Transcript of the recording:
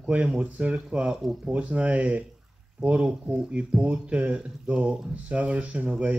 Kojemu crkva upoznaje poruku i put do savršenoga.